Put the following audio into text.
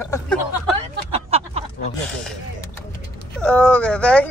Okay, thank.